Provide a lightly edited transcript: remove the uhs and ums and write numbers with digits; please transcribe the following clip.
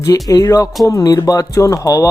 যে এই রকম নির্বাচন হওয়া।